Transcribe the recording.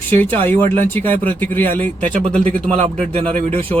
अक्षयच्या आई वडिलांची काय प्रतिक्रिया आली त्याच्याबद्दल देखील तुम्हाला अपडेट देणार आहे. व्हिडिओ.